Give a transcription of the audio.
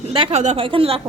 দেখাও দেখাও, এখানে রাখো।